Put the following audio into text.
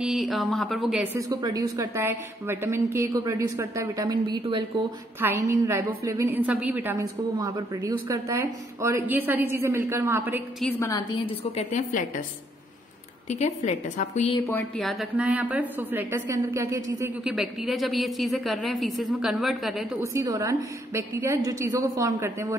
कि वहां पर वो गैसेस को प्रोड्यूस करता है, विटामिन के को प्रोड्यूस करता है, विटामिन B12 को, थायमिन, राइबोफ्लेविन, इन सभी विटामिन को वो वहां पर प्रोड्यूस करता है। और ये सारी चीजें मिलकर वहां पर एक चीज बनाती हैं जिसको कहते हैं फ्लैटस। ठीक है, फ्लैटस, आपको ये पॉइंट याद रखना है यहाँ पर। सो फ्लैटस के अंदर क्या क्या चीजें, क्योंकि बैक्टीरिया जब ये चीजें कर रहे हैं, फीसेस में कन्वर्ट कर रहे हैं, तो उसी दौरान बैक्टीरिया जो चीजों को फॉर्म करते हैं वो।